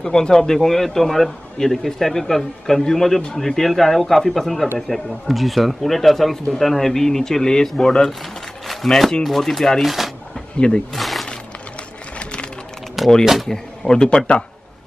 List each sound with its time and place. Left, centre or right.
0.0 s speech: centre
8.8 s speech: centre
10.9 s a sound: centre
12.2 s a sound: left
13.2 s speech: centre
13.5 s speech: centre